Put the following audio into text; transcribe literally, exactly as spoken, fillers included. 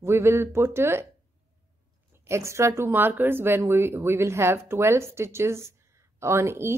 We will put uh, extra two markers when we, we will have twelve stitches on each.